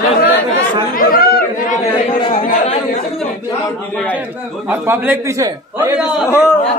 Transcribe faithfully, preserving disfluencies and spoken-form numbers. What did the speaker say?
और पब्लिक पीछे।